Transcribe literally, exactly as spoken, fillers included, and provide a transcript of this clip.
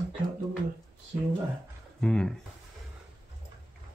Can't double seal there. Hmm.